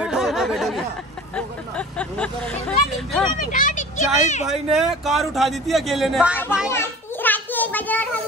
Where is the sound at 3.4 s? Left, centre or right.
Left.